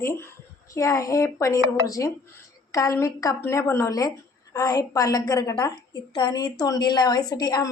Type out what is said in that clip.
ही आहे पनीर भुर्जी. काल मी कापण्या बनवल्यात. आहे पालक गरगटा इथं आणि तोंडी लावायसाठी.